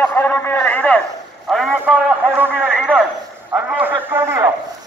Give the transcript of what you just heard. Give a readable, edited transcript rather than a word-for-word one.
خير من العلاج، الوقاية خير من العلاج. الموجة الثانية.